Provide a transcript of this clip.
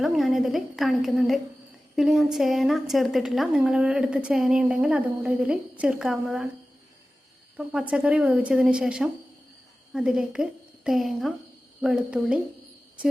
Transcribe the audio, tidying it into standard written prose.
ഞാനിതിൽ കാണിക്കുന്നുണ്ട്. ഇതിൽ ഞാൻ ചേന ചേർത്തിട്ടില്ല. നിങ്ങളുടെ അടുത്ത് ചേനയുണ്ടെങ്കിൽ അതും കൂടെ ഇതിൽ ചേർക്കാവുന്നതാണ്. അപ്പം പച്ചക്കറി വേവിച്ചതിന് ശേഷം അതിലേക്ക് തേങ്ങ, വെളുത്തുള്ളി,